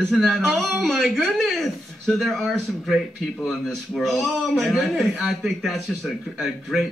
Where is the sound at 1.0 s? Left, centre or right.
Centre.